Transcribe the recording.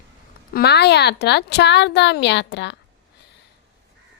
మా యాత్ర చార్ధామ్ యాత్ర.